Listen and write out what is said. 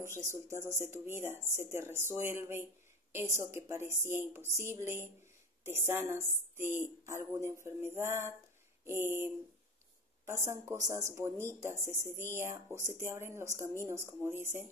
Los resultados de tu vida, se te resuelve eso que parecía imposible, te sanas de alguna enfermedad, pasan cosas bonitas ese día o se te abren los caminos, como dicen.